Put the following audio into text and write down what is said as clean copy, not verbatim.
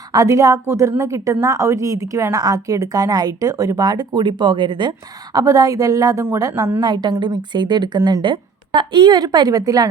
അതിൽ ആ കുതിർന്ന് കിട്ടുന്ന ഒരു രീതിക്ക് വേണം ആക്കിയെടുക്കാനായിട്ട്, ഒരുപാട് കൂടി പോകരുത്. അപ്പോൾ ഇതാ ഇതെല്ലാതും കൂടെ നന്നായിട്ട് അങ്ങോട്ട് മിക്സ് ചെയ്തെടുക്കുന്നുണ്ട്. ഈ ഒരു പരുവത്തിലാണ്.